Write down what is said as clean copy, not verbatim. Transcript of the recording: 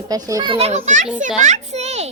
পাশে বোনা হয়েছে তিনটা।